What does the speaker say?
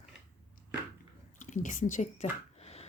İlgisini çekti.